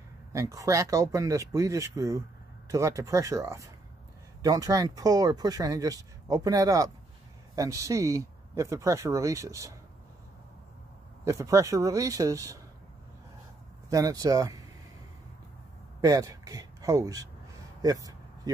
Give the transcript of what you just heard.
And crack open this bleeder screw to let the pressure off. Don't try and pull or push or anything, just open that up and see if the pressure releases. If the pressure releases, then it's a bad hose. If you